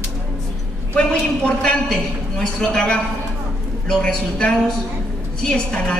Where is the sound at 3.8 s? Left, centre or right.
Centre.